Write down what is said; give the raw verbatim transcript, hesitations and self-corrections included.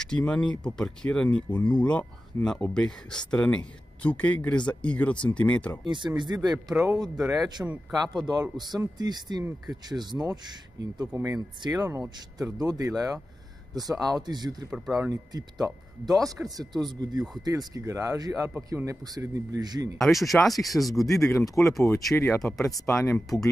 Poštimani, poparkirani v nulo na obeh straneh. Tukaj gre za igro centimetrov. In se mi zdi, da je prav, da rečem kapo dol vsem tistim, ki čez noč, in to pomeni celo noč, trdo delajo, da so avti zjutraj pripravljeni tip-top. Dostikrat se to zgodi v hotelski garaži ali pa kje v neposredni bližini. A veš, včasih se zgodi, da grem takole po večerji ali pa pred spanjem pogledat.